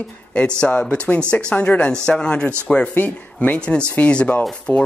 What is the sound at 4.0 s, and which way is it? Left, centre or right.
Speech, left.